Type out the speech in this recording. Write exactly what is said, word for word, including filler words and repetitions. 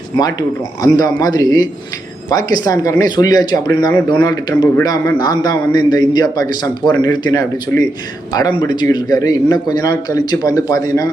மாட்டி விட்ரும். அந்த மாதிரி பாகிஸ்தான்காரனே சொல்லியாச்சு. அப்படி இருந்தாலும் டொனால்டு ட்ரம்ப் விடாமல் நான் தான் வந்து இந்த இந்தியா பாகிஸ்தான் போரை நிறுத்தினேன் அப்படின்னு சொல்லி அடம் பிடிச்சிக்கிட்டு இருக்காரு. இன்னும் கொஞ்ச நாள் கழித்து வந்து பார்த்தீங்கன்னா.